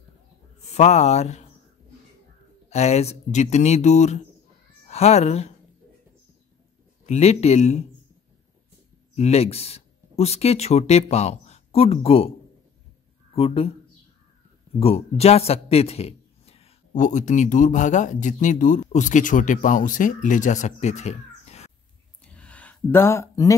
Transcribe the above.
Far as जितनी दूर, her little legs उसके छोटे पांव, could go, could go जा सकते थे। वो उतनी दूर भागा जितनी दूर उसके छोटे पांव उसे ले जा सकते थे। द